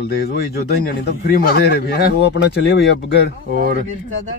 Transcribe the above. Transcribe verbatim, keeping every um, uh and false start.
वही जो दही नहीं तो फ्री में दे रहे भी हैं। तो अपना चलिए भैया अब घर और।